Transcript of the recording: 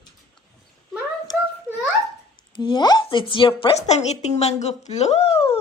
Mango float? Yes, it's your first time eating mango float.